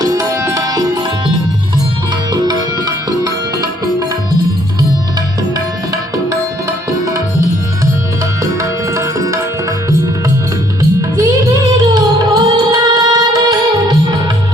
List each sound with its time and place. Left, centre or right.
0.0 s music: centre
8.9 s music: centre
11.2 s music: centre